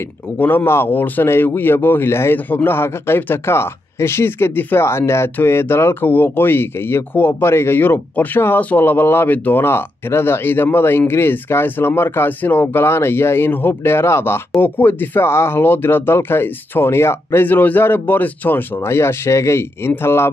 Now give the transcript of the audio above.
Uguna macquulsan ay ugu yaboohi lahayd xubnaha ka qaybta ka ah heshiiska difaaca NATO ee dalalka waqooyiga iyo kuwa bariga Yurub, qorshahaas oo labalaabi doona tirada ciidamada Ingiriiska, islamarkaasina ogolaanaya in hub dheeraad ah oo kuwa difaaca ah loo diro dalka Estonia. Ra-iisul Wasaare Boris Johnson ayaa sheegay in.